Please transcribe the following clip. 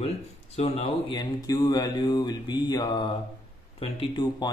So now NQ value will be 22.